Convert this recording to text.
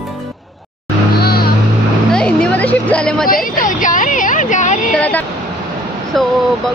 हिंदीमध्ये शिफ्ट झाले मध्ये. जा रहे हैं, जा रहे. तर आता सो.